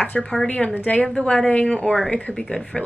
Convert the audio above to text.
After party on the day of the wedding, or it could be good for